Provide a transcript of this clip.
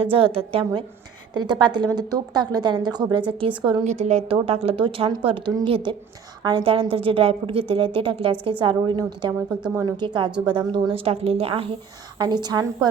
जळतात त्यामुळे. तर इथं पातेल्यामध्ये तूप टाकलं, त्यानंतर खोबऱ्याचा किस करून घेतलेला आहे तो टाकला, तो छान परतून घेते. आणि त्यानंतर जे ड्रायफ्रूट घेतलेले आहे ते टाकले. आज काही चारोळी नव्हती त्यामुळे फक्त मनुके, काजू, बदाम दोनच टाकलेले आहे आणि छान.